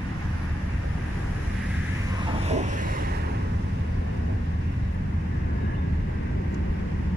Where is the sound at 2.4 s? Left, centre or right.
Centre.